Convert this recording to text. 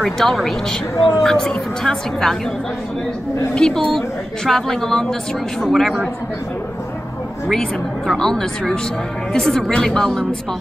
$1 each. Absolutely fantastic value. People traveling along this route for whatever reason they're on this route, this is a really well-known spot.